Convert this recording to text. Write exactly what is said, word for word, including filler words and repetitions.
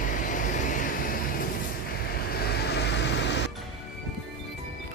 (no speech)